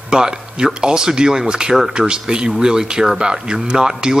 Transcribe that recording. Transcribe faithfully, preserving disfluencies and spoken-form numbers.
But you're also dealing with characters that you really care about. You're not dealing